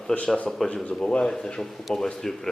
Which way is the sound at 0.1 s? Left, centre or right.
Left.